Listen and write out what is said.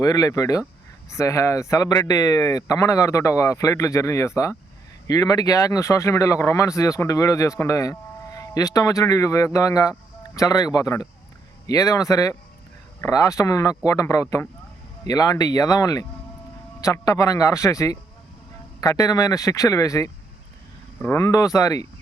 Viral అయిపోయాడు. Celebrity Tamannaah గారితో ఒక ఫ్లైట్లో జర్నీ చేస్తా వీడి మటుకు ఏకంగా సోషల్ మీడియాలో ఒక రొమాన్స్ చేసుకుంటూ వీడియో చేసుకుంటూ ఇష్టం వచ్చినట్టు వీడి విధంగా చెలరేగిపోతున్నాడు. ఏదేమైనా సరే రాష్ట్రంలో ఉన్న కూటమి ప్రభుత్వం ఇలాంటి యదవల్ని చట్టపరంగా అరెస్ట్ చేసి కఠినమైన శిక్షలు వేసి రెండోసారి.